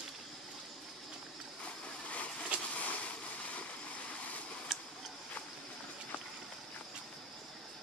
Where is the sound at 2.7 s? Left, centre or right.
Left.